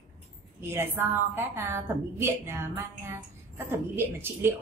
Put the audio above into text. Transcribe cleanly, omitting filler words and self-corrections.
Vì là do các thẩm mỹ viện mang các thẩm mỹ viện mà trị liệu.